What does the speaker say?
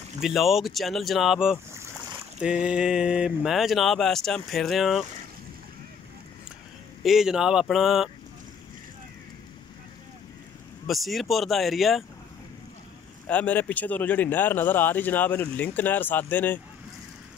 ولاگ چینل جناب۔ تے میں جناب ایس ٹائم پھر رہیا، ایہہ جناب اپنا بصیر پور the area. ایہہ میرے پچھے تہانوں جیہڑی نہر نظر آ رہی جناب، ایہنوں لنک نہر سددے نیں۔